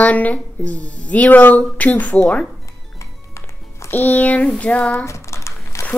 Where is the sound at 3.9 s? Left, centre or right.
Left.